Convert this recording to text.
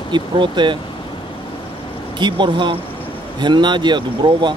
І проти кіборга Геннадія Дуброва.